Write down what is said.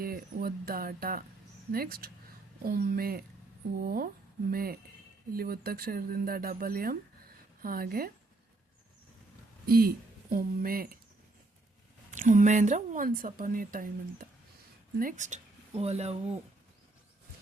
ಒದ್ದಾಟ. Next ಒಮ್ಮೆ, ಓ ಮೆ, ಇಲ್ಲಿ ಒತ್ತಕ್ಷರದಿಂದ double M ಹಾಗೆ ಇ, ಒಮ್ಮೆ. ಒಮ್ಮೆ ಅಂದರೆ once upon A time ಅಂತ. ನೆಕ್ಸ್ಟ್ ಒಲವು.